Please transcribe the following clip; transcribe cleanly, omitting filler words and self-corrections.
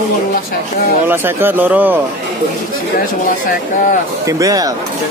18.50. 18.50 loro. Siji kae 11.50. Gembel.